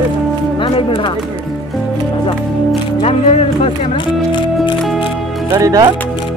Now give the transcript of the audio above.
Ma'am एक minute, हाँ ma'am इधर first camera. Sir इधर।